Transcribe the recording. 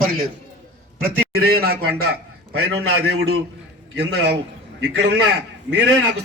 పని లేదు. ప్రతి మీరే నాకు అండ, పైన దేవుడు, కింద ఇక్కడున్న మీరే నాకు.